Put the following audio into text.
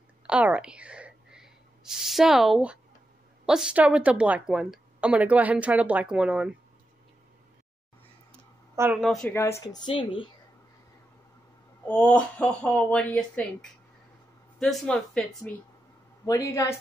Alright. So, let's start with the black one. I'm gonna go ahead and try the black one on. I don't know if you guys can see me. Oh, what do you think? This one fits me. What do you guys